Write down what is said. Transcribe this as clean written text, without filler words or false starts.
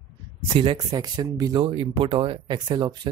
Select section below import or Excel option.